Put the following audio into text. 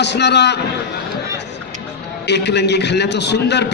असणारा एकलंगी घालण्याचा सुंदर.